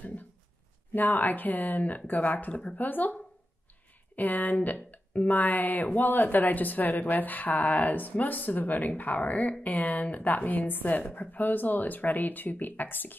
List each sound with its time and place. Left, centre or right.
0.9 s a woman's voice: left
4.2 s a woman's voice: left